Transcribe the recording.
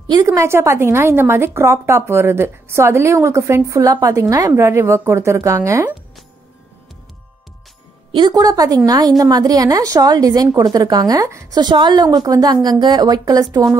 இதுக்கு மேட்சா பாத்தீங்கன்னா இந்த மாதிரி கிராப் டாப் வருது. ஸோ அதுலயே உங்களுக்கு ஃப்ரண்ட் ஃபுல்லா பாத்தீங்கன்னா எம்ப்ராய்டரி ஒர்க் கொடுத்துருக்காங்க. இது கூட பாத்தீங்கன்னா இந்த மாதிரியான ஷால் டிசைன் கொடுத்துருக்காங்க. ஸோ ஷால்ல உங்களுக்கு வந்து அங்கங்க white colour stone.